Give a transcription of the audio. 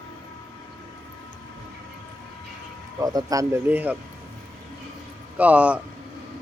ก็ตันๆแบบนี้ครับ ก็